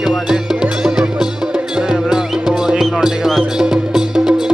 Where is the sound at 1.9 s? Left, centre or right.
Centre.